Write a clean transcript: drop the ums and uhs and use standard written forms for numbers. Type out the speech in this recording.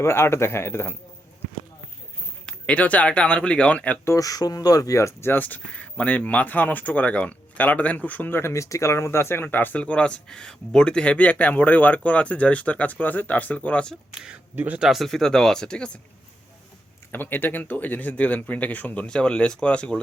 এবার আরেকটা দেখেন, এটা দেখেন, এটা হচ্ছে আরেকটা আনারকলি গাউন, এত সুন্দর ভিউয়ার্স, জাস্ট মানে মাথা নষ্ট করা গাউন। কালারটা দেখেন খুব সুন্দর একটা মিষ্টি কালারের মধ্যে আছে, এখানে টার্সেল করা আছে, বডিতে হেভি একটা এমব্রয়ডারি ওয়ার্ক করা আছে, জারি সুতার কাজ করা আছে, টার্সেল করা আছে, দুই পাশে টার্সেল ফিতা দেওয়া আছে, ঠিক আছে। এবং এটা কিন্তু এই জিনিসের দিকে দেখেন প্রিন্টটা কি সুন্দর, নিচে আবার লেস করা আছে।